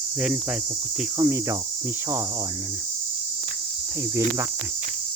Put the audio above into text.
เว้นไปปกติเขามีดอกมีช่ออ่อนแล้วนะ ถ้าเว้นวักนะ